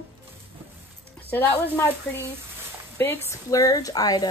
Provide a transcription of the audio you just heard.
So that was my pretty big splurge item.